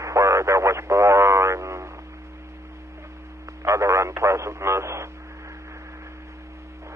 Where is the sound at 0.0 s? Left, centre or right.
Right.